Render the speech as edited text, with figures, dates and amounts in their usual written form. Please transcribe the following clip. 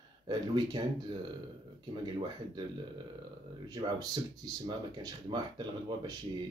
ال week-end كما قال واحد الجمعة والسبت يسمى ما كانش خدمة حتى الغدوه باش.